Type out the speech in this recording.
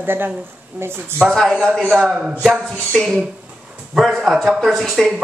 Ng message. Basahin natin ang John 16, chapter 16,